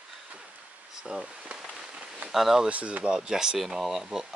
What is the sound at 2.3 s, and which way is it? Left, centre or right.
Speech, centre.